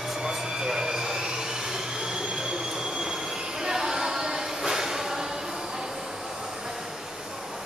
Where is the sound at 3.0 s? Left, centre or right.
Centre.